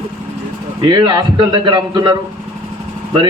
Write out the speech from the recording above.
ఏడు హాస్పిటల్ దగ్గర అమ్ముతున్నారు. మరి.